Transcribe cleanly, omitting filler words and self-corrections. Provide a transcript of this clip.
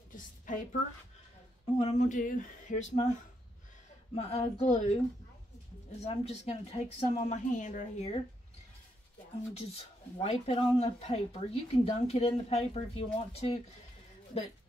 Just paper. And what I'm going to do, here's my glue, is I'm just going to take some on my hand right here and just wipe it on the paper. You can dunk it in the paper if you want to, but